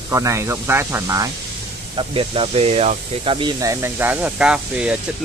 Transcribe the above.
Con này rộng rãi thoải mái. Đặc biệt là về cái cabin này em đánh giá rất là cao về chất.